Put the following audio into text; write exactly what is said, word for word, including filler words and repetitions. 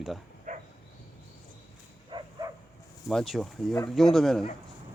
많죠. 이 정도면은.